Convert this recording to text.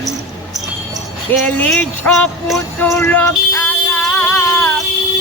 খেলিছ পুতুল খেলা।